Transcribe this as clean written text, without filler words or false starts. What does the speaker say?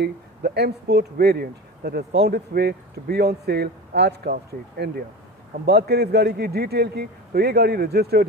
The M Sport variant that has found its way to be on sale at Carstate India. हम बात करें इस गाड़ी की डिटेल की तो ये गाड़ी रजिस्टर्ड।